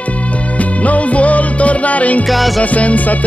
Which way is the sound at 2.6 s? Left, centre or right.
Left.